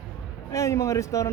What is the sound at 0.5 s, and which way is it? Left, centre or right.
Speech, left.